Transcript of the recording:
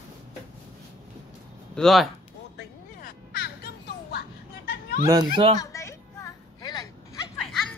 Được rồi. Nền xương.